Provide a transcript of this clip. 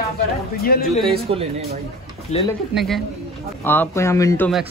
जूते इसको लेने हैं भाई, ले ले। कितने के? आपको यहाँ मिंटो मैक्स।